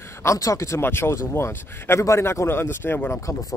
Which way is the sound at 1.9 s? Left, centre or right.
Left.